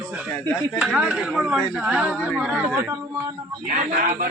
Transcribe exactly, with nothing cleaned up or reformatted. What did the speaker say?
ત્યાં જાતા નહીં કે.